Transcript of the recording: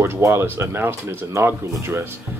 George Wallace announced in his inaugural address